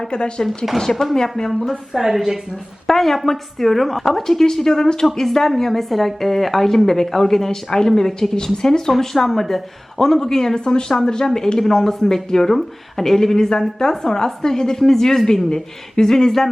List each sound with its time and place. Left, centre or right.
0.0 s speech: left
0.4 s speech: centre
0.8 s a woman's voice: centre
1.9 s a woman's voice: centre
2.8 s a woman's voice: centre
8.9 s a woman's voice: centre